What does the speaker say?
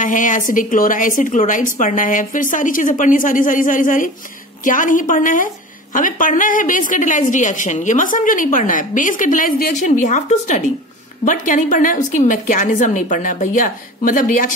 है, acid chlorides पढ़ना है, फिर सारी चीजें पढ़नी, सारी सारी सारी सारी। क्या नहीं पढ़ना है? हमें पढ़ना है base catalysed reaction, ये मत समझो नहीं पढ़ना है। Base catalyzed reaction we have to study, but क्या नहीं पढ़ना है? उसकी मैकेनिज्म नहीं पढ़ना है भैया, मतलब रिएक्शन।